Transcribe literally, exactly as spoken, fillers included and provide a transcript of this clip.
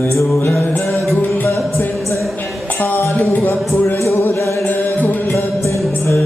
പുഴയോരഴകുള്ള പെണ്ണ്, ആലുവ പുഴയോരഴകുള്ള പെണ്ണ്.